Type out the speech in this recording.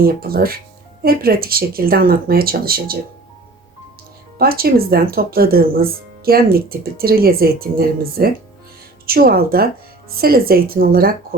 Yapılır ve pratik şekilde anlatmaya çalışacağım. Bahçemizden topladığımız gemlik tipi trilye zeytinlerimizi çuvalda sele zeytin olarak